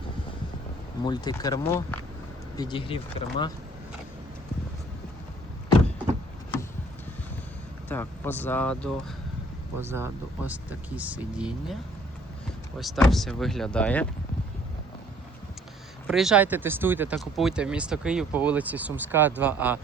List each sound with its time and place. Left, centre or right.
1.0 s speech: centre
7.9 s speech: centre
9.7 s speech: centre
12.8 s speech: centre
16.0 s speech: centre